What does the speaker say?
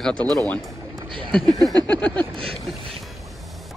Caught the little one. Yeah.